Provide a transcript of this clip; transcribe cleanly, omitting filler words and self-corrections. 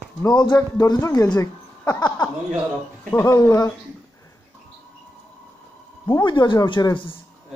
Ne olacak? Dördüncü mü gelecek? Aman yarabbim. Vallahi. Bu muydu acaba şerefsiz?